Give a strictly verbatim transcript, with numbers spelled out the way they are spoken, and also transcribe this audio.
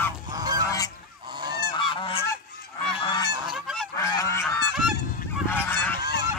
(no speech)